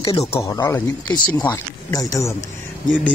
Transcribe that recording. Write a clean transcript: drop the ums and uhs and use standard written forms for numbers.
Cái đồ cổ đó là những cái sinh hoạt đời thường như.